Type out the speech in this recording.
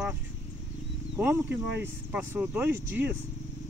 Como que nós passou 2 dias?